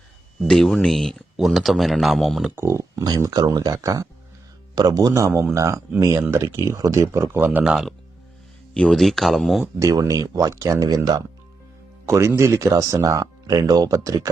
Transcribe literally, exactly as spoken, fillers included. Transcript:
దేవుని ఉన్నతమైన నామమునకు మహిమ కలుగునుగాక. ప్రభు నామమున మీ అందరికీ హృదయపూర్వక వందనాలు. ఈ ఉదయకాలము దేవుని వాక్యాన్ని విందాం. కొరింథీయులకి రాసిన రెండవ పత్రిక.